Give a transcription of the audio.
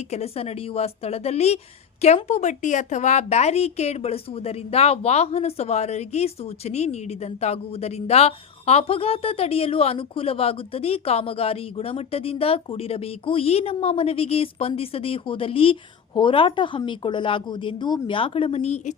ಕೆಲಸ ನಡೆಯುವ ಸ್ಥಳದಲ್ಲಿ ಕೆಂಪು ಬಟ್ಟಿ ಅಥವಾ ಬ್ಯಾರಿಕೇಡ್ ಬಳಸುವುದರಿಂದ ವಾಹನ ಸವಾರರಿಗೆ ಸೂಚನೆ ನೀಡಿದಂತಾಗುವುದರಿಂದ ಅಪಘಾತ ತಡೆಯಲು ಅನುಕೂಲವಾಗುತ್ತದೆ. ಕಾಮಗಾರಿ ಗುಣಮಟ್ಟದಿಂದ ಕೂಡಿರಬೇಕು. ಈ ನಮ್ಮ ಮನವಿಗೆ ಸ್ಪಂದಿಸದೇ ಹೋದಲ್ಲಿ ಹೋರಾಟ ಹಮ್ಮಿಕೊಳ್ಳಲಾಗುವುದೆಂದು ಮ್ಯಾಗಳಮನಿ.